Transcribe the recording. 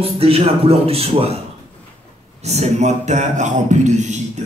Déjà la couleur du soir, ces matins remplis de vide.